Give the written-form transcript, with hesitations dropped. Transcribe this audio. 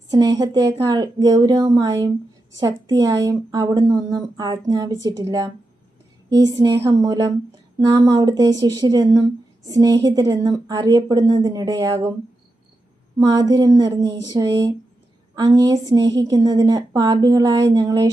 സ്നേഹത്തേക്കാൾ ഗൗരവമായും ശക്തിയായും അവിടുന്ന് ഒന്നും ആജ്ഞാപിച്ചിട്ടില്ല. ഈ സ്നേഹം മൂലം നാം അവിടുത്തെ ശിഷ്യരെന്നും സ്നേഹിതരെന്നും അറിയപ്പെടുന്നതിനിടയാകും. മാധുര്യം നിറഞ്ഞ ഈശോയെ, അങ്ങയെ സ്നേഹിക്കുന്നതിന് പാപികളായ ഞങ്ങളെ.